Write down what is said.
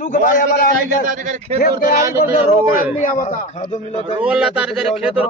दुख भाई हमारा खेत के आड़ी पर से रोक आदमी आवता। खादो मिलता। रोल लता करे खेत।